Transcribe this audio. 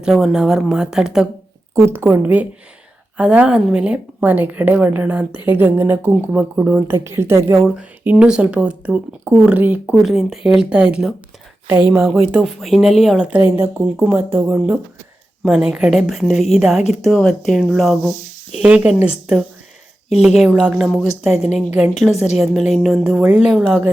ಹತ್ರ 1 ಅವರ್ ಮಾತಾಡ್ತಾ ಕೂತ್ಕೊಂಡ್ವಿ. ಅದಾದಮೇಲೆ ಮನೆ ಕಡೆ ಹೊರಡೋಣ ಅಂತೇಳಿ ಗಂಗನ ಕುಂಕುಮ ಕೊಡು ಅಂತ ಕೇಳ್ತಾ ಇದ್ವಿ. ಅವಳು ಇನ್ನೂ ಸ್ವಲ್ಪ ಹೊತ್ತು ಕೂರ್ರಿ ಕೂರ್ರಿ ಅಂತ ಹೇಳ್ತಾ ಇದ್ಲು. ಟೈಮ್ ಆಗೋಯ್ತು. ಫೈನಲಿ ಅವಳ ಹತ್ರದಿಂದ ಕುಂಕುಮ ತೊಗೊಂಡು ಮನೆ ಕಡೆ ಬಂದ್ವಿ. ಇದಾಗಿತ್ತು ಅವತ್ತಿನ ವ್ಲಾಗು. ಹೇಗನ್ನಿಸ್ತು? ಇಲ್ಲಿಗೆ ವ್ಲಾಗ್ನ ಮುಗಿಸ್ತಾ ಇದ್ದೀನಿ. ಗಂಟ್ಲು ಸರಿ ಆದಮೇಲೆ ಇನ್ನೊಂದು ಒಳ್ಳೆ ವ್ಲಾಗ್.